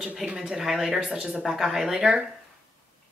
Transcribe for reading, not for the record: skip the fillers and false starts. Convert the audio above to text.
A pigmented highlighter such as a Becca highlighter.